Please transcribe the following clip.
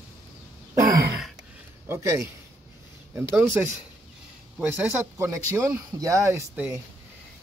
Ok, entonces, pues esa conexión ya.